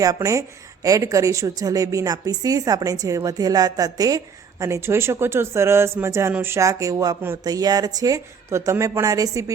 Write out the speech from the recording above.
આપણે એડ કરીશું જલેબીના પીસીસ, આપણે જે વધેલા હતા તે. અને જોઈ શકો છો, સરસ મજાનું શાક એવું આપણું તૈયાર છે. તો તમે પણ આ રેસીપી